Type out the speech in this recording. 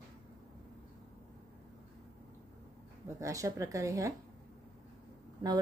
बघा, अशा प्रकारे ह्या.